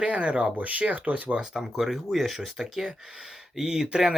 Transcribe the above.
Тренера або ще хтось вас там коригує, щось таке. І тренер.